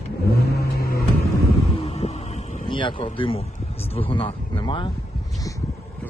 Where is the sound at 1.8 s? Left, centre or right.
Left.